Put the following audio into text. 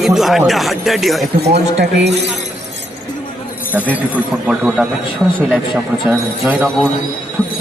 কিন্তু হাড্ডাহাড্ডি হয়। একটু মঞ্চটাকে। The beautiful football tournament সরাসরি লাইভ সম্প্রচার জয়নগর।